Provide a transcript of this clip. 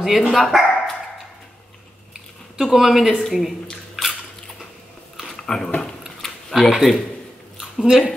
Azienda. Tu come mi descrivi? Allora, io a te.